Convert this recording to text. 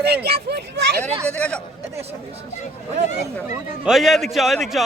ওই যে এদিক যাও, এদিক যাও।